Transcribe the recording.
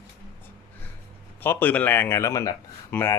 เพราะปืนมันแรงไงแล้วมันแบบมา